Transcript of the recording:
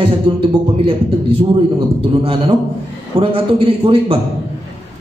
Sa kung tibok pamilya patag lisuro yung mga pagtulunan ano. Murag ato gina-correct ba?